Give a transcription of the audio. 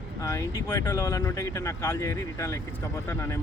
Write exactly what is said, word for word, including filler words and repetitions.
ఆ, ఇంటికి పోయేటోళ్ళు ఎవరన్నా ఉంటే గిట్ట నాకు కాల్ చేయరు, రిటర్న్లో ఎక్కించకపోతా. నా నెంబర్.